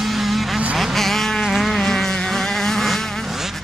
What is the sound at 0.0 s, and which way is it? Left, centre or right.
Vehicle, centre.